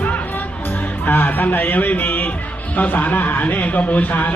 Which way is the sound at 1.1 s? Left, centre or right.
Left.